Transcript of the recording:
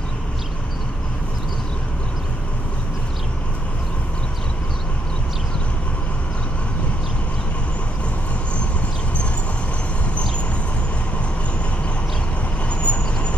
(no speech)